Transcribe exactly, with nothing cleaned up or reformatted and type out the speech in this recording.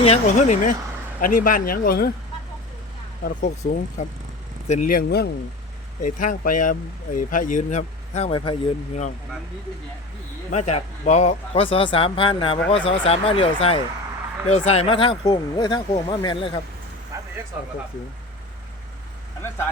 หยังก็เฮ้ยนี่ไหมอันนี้บ้านหยังก็เฮ้ย บ้านโคกสูงครับเส้นเลี่ยงเมืองไอ้ทางไปอ่ะไอ้พระยืนครับทางไปพระยืนพี่น้อง มาจากบขสสามพันนะบขสสามมาเลี้ยวซ้าย เลี้ยวซ้ายมาทางโค้งเลยทางโค้งมาแม่นเลยครับ โคกสูง อันนั้นสาย